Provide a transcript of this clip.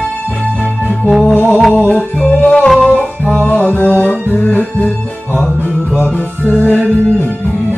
故郷離れてはるばる千里。